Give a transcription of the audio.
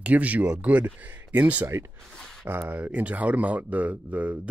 Gives you a good insight into how to mount the